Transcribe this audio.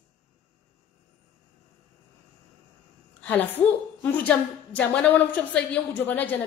Halafu, mndru dja mwana wana msho Msaidie ngudjo pvanu yadja